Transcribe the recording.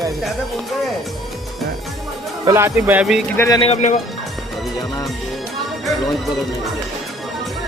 चलो आतिफ भाई, अभी किधर जाने का अपने को? अभी जाना है हमको लॉन्च पकड़ने के लिए।